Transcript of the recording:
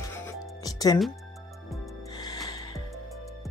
Eaten.